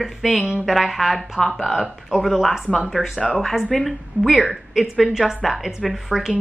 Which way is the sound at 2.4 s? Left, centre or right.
Centre.